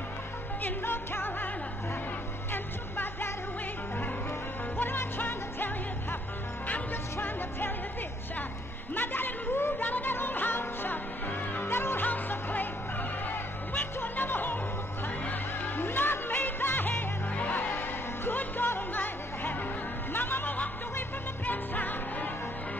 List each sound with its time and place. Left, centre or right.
0.6 s music: left
2.5 s music: left
4.7 s music: left
6.7 s music: left
8.9 s speech: left
11.6 s music: left
12.0 s music: left
15.8 s music: left